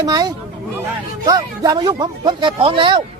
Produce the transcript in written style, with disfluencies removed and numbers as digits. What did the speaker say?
ไหม ก็อย่ามายุ่งผมเก็บของแล้ว